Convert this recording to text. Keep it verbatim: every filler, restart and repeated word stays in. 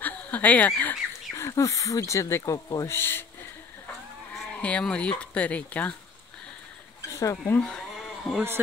Aia fuge de cocoș. I-a mărit perechea. Și acum o să